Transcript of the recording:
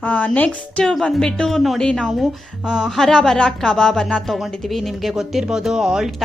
Next ಬಂದುಬಿಟ್ಟು ನೋಡಿ, ನಾವು ಹರಬರ ಕಬಾಬನ್ನು ತೊಗೊಂಡಿದ್ದೀವಿ. ನಿಮಗೆ ಗೊತ್ತಿರ್ಬೋದು, ಆಲ್.